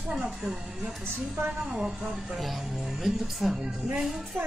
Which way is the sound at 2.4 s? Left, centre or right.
Centre.